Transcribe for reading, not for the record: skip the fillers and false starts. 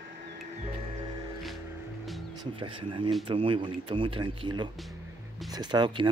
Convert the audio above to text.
Es un fraccionamiento muy bonito, muy tranquilo. Se está adoquinando.